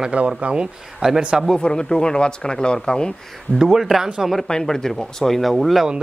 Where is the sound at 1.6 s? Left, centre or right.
Centre.